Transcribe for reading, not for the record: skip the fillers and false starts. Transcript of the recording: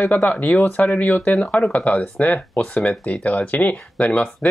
う方、利用される予定のある方はですね、おすすめっていった形になります。で、